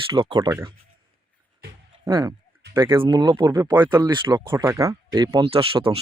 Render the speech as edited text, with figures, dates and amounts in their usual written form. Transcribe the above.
লক্ষ টাকা। হ্যাঁ, প্যাকেজ মূল্য পড়বে 45 লক্ষ টাকা এই 50 শতাংশ।